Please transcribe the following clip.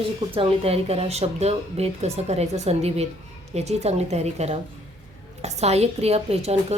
खूप चांगली तयारी करा. शब्दभेद कसा करायचा, संधिभेद, याची चांगली तयारी करा. सहाय्यक क्रिया पहचान कर.